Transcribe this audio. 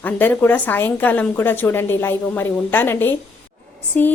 అందరూ కూడా సాయంకాలం కూడా చూడండి లైవ్. మరి ఉంటానండి.